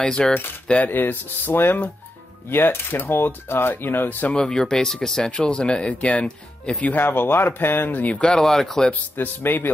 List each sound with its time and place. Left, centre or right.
0.0 s speech: centre
0.8 s speech: left
4.3 s speech: centre
7.0 s speech: left
8.1 s speech: left
8.4 s speech: centre
9.1 s speech: left